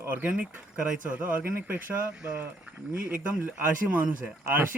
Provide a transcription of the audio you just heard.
Organic करायचं होतं. ऑर्गॅनिकपेक्षा मी एकदम आळशी माणूस आहे, आळशी.